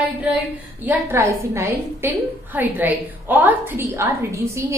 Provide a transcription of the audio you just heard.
Hydride या triphenyl tin hydride. All three are reducing.